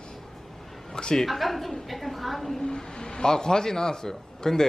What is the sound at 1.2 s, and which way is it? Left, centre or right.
A woman's voice, centre.